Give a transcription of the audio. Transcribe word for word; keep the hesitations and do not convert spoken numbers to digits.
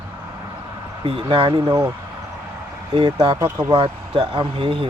ปินานิโน เอตาภควาจะอัมเหหิ